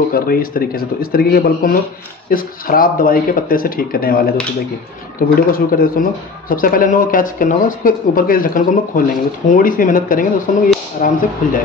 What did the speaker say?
कर रही है इस तरीके से। तो इस तरीके के बल्ब को हम लोग इस ख़राब दवाई के पत्ते से ठीक करने वाले हैं दोस्तों। देखिए तो वीडियो को शुरू करते हैं दोस्तों। हम लोग सबसे पहले हम लोग को क्या करना होगा, इसके ऊपर के ढक्कन को हम लोग खोल लेंगे। तो थोड़ी सी मेहनत करेंगे दोस्तों हम लोग, ये आराम से खुल जाएगा।